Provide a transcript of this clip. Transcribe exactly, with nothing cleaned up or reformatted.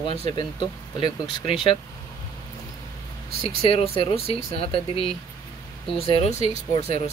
one seven two. Palihog kog screenshot. six zero zero six naa ta diri two zero six, four zero.